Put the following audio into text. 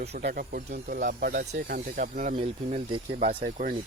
150 টাকা পর্যন্ত লাভবার্ড আছে। এখান থেকে আপনারা মেল ফিমেল দেখে বাছাই করে নিতে।